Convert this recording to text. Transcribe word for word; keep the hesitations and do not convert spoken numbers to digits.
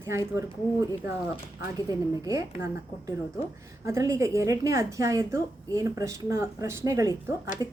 ಅಧ್ಯಾಯದವರೆಗೂ ಈಗ ಆಗಿದೆ ನಿಮಗೆ ನಾನು ಕೊಟ್ಟಿರೋದು. ಅದರಲ್ಲಿ ಈಗ ಎರಡನೇ ಅಧ್ಯಾಯದ್ದು ಏನು ಪ್ರಶ್ನ ಪ್ರಶ್ನೆಗಳಿತ್ತು ಅದಕ್ಕೆ.